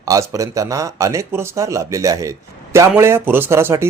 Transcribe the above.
आजपर्यंत त्यांना अनेक पुरस्कार लाभलेले आहेत. त्यामुळे या पुरस्कारासाठी.